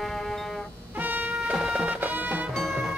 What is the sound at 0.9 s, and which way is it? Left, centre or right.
Music, right.